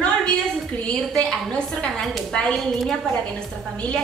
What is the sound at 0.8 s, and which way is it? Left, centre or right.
A woman's voice, centre.